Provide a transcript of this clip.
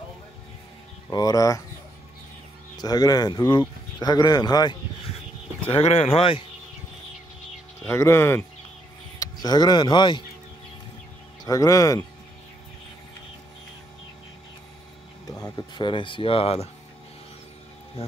Bora. Serra Grande, Serra Grande, vai. Serra Grande, vai. Serra Grande. Serra Grande, vai. Serra Grande. Tarraca diferenciada.